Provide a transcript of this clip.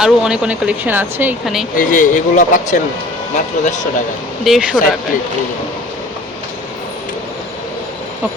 আরও অনেক অনেক কালেকশন আছে এখানে। এই যে এগুলো পাচ্ছেন মাত্র 150 টাকা। 150 টাকা। এই যে।